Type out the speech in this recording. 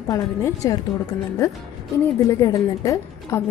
അളവിന് ചേർത്ത് കൊടുക്കുന്നുണ്ട്. ഇനി ഇതിൽ കിടന്നിട്ട്.